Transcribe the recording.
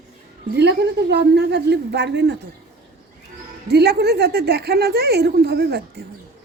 ঢিলা করে তো না বাঁধলে বাড়বে না তো, ঢিলা করে যাতে দেখা না যায় এরকমভাবে বাঁধতে হয়।